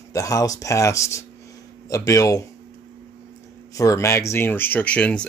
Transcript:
The House passed a bill for magazine restrictions.